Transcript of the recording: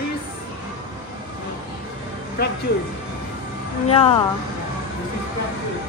Fractured. Yeah. This is fractured.